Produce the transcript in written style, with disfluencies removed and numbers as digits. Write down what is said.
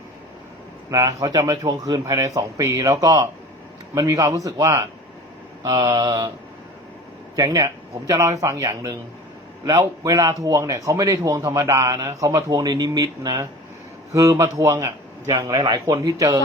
นะเขาจะมาทวงคืนภายใน2 ปี แล้วก็ มันมีความรู้สึกว่า อย่างเนี่ยผมจะเล่าให้ฟังอย่างหนึ่ง แล้วเวลาทวงเนี่ยเขาไม่ได้ทวงธรรมดานะเขามาทวงในนิมิตนะ คือมาทวงอ่ะอย่างหลาย ๆ คนที่เจอ